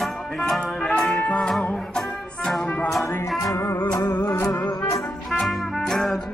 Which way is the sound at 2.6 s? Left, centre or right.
Left.